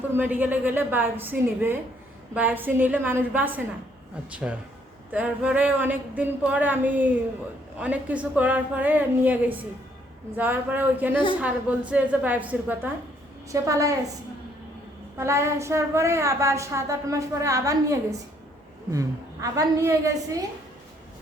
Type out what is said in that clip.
মেডিকেলে গেলে বায়োপসি নিবে, বায়োপসি নিলে মানুষ বাঁচে না। আচ্ছা। তারপরে অনেক দিন পর আমি অনেক কিছু করার পরে নিয়ে গেছি। যাওয়ার পরে ওইখানে স্যার বলছে যে বায়োপসির কথা, সে পালায় আসে। পালায় আসার পরে আবার 7-8 মাস পরে আবার নিয়ে গেছি। আবার নিয়ে গেছি।